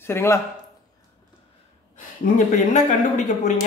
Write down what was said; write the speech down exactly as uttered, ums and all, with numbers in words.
சரிங்களா? நீங்கள் இப்போ என்ன கண்டுபிடிக்க போகிறீங்க?